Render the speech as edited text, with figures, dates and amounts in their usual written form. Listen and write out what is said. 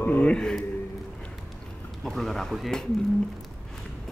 Iya. Ngobrol karo aku sih.